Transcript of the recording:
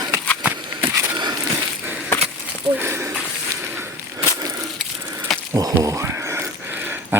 โอ้โห